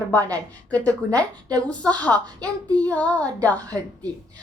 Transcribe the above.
Pengorbanan, ketekunan dan usaha yang tiada henti.